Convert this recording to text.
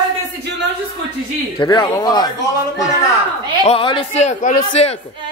Decidiu, não discute, Gi. Quer ver? Ó, vamos lá. Igual lá no Paraná. Ó, olha o seco, olha o seco.